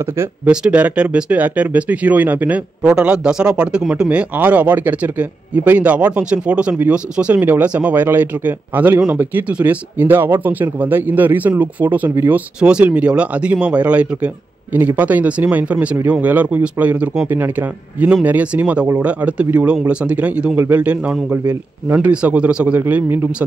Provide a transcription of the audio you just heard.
படத்துக்கு best director, best actor, best heroine அப்படின்னு டோட்டலாக தசரா படத்துக்கு மட்டுமே 6 அவார்டு கிடைச்சிருக்கு. இப்போ இந்த award function photos and videos social மீடியாவில் செம்ம வைரல் ஆயிட்டு இருக்கு. அதுலயும் நம்ம கீர்த்தி சுரேஷ் இந்த அவார்ட் ஃபங்க்ஷனுக்கு வந்த இந்த recent look photos and videos social மீடியாவில் அதிகமாக வைரல் ஆயிட்டு இருக்கு. இன்னைக்கு பார்த்தா இந்த cinema information video உங்க எல்லாருக்கும் யூஸ்ஃபுல்லாக இருந்திருக்கும் அப்படின்னு நினைக்கிறேன். இன்னும் நிறைய சினிமா தகவலோட அடுத்த வீடியோவில் உங்களை சந்திக்கிறேன். இது உங்கள் வேல் டென், நான் உங்கள் வேல். நன்றி சகோதர சகோதரிகளை, மீண்டும்.